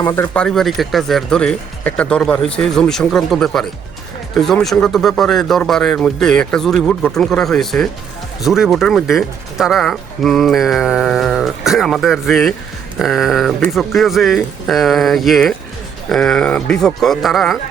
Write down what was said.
আমাদের পারিবারিক একটা জের ধরে একটা দরবার হয়েছে জমি সংক্রান্ত ব্যাপারে। তো এই জমি সংক্রান্ত ব্যাপারে দরবারের মধ্যে একটা জুরি বোর্ড গঠন করা হয়েছে। জুরি বোর্ডের মধ্যে তারা আমাদের যে বিপক্ষীয় যে বিপক্ষ তারা।